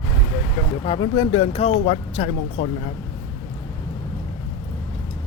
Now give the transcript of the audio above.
เดี๋ยวพาเพื่อนๆเดินเข้าวัดชัยมงคลนะครับ